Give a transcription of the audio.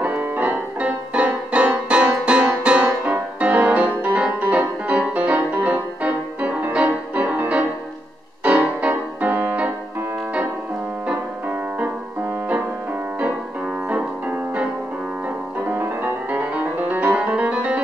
(no speech)